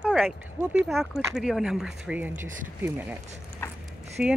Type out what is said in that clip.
All right, we'll be back with video number 3 in just a few minutes. See you.